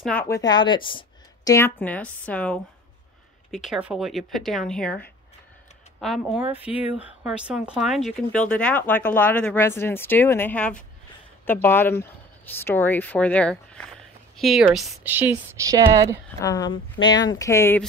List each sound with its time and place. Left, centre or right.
0.0 s a woman's voice: centre
16.3 s a woman's voice: centre